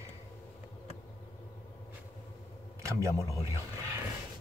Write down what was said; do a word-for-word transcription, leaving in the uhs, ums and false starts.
Cambiamo l'olio.